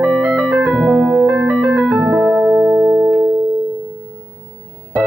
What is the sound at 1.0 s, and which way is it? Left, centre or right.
Keyboard, right.